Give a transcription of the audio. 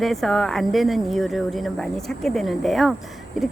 그래서 안 되는 이유를 우리는 많이 찾게 되는데요. 이렇게.